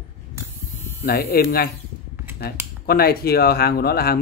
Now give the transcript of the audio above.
Đấy, êm ngay. Đấy. Con này thì hàng của nó là hàng.